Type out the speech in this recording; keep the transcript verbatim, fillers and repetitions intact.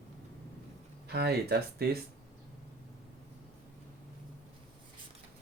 ไพ่ Justice